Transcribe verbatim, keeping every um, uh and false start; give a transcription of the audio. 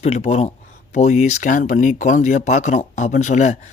Hospital போகிறோம், போய் scan பண்ணி குழந்தைய பார்க்குறோம் அப்படின்னு சொல்ல.